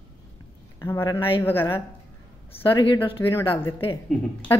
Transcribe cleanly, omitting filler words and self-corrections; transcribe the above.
हमारा नाइफ वगैरह सर ही डस्टबिन में डाल देते हैं।